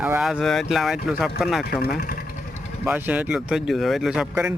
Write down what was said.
હવે આજ એટલું સાફ કરી નાખશું અમે. બાકી એટલું જ થઈ ગયું છે. હવે એટલું સાફ કરીને.